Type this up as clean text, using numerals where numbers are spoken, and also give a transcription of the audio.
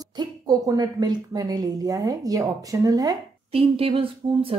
Thick coconut milk मैंने ले लिया है, ये ऑप्शनल है। 3 टेबलस्पून।